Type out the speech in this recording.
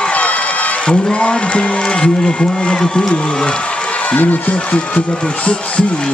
Hold on, fans. We have a flag on the field. The interception to number 16.